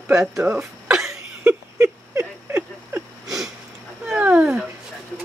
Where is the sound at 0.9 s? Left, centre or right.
Centre.